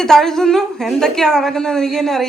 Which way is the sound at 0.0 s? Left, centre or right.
Centre.